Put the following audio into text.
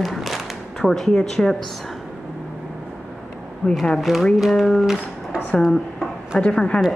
Tortilla chips. We have Doritos, a different kind of